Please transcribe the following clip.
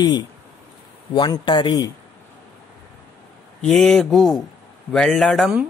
ఒంటరి. ఏగు వెళ్ళడం.